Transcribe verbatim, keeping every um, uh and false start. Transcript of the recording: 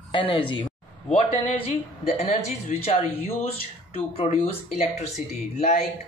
Energy. What energy? The energies which are used to produce electricity, like